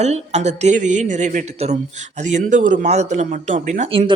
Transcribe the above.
அந்த தேவையை நிறைவேற்றி தரும். அது எந்த ஒரு மாதத்தில் மட்டும் அப்படின்னா இந்த.